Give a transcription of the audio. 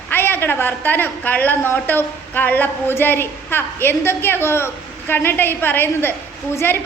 അയാളുടെ വർത്താനം, കള്ള നോട്ടവും, കള്ള പൂജാരി. ഹാ, എന്തൊക്കെയാ കണ്ണേട്ട ഈ പറയുന്നത്? പൂജാരി.